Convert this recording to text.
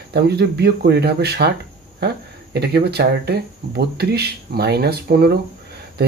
তা আমি যদি বিয়োগ করি এটা হবে 60, হ্যাঁ, এটা কি হবে 4 8 32 মাইনাস 15। তো।